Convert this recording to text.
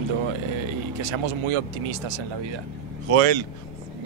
Y que seamos muy optimistas en la vida. Joel.